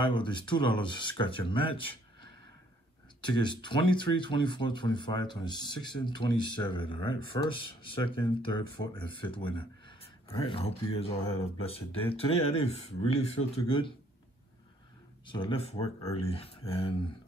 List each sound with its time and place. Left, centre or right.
0.0 s speech: centre
3.2 s speech: centre
15.2 s speech: centre